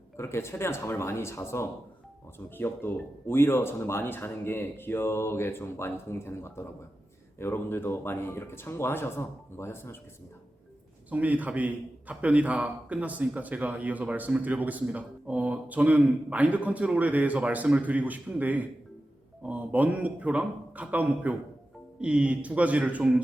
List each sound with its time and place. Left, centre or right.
0.2 s speech: left
2.6 s speech: left
11.1 s a man's voice: right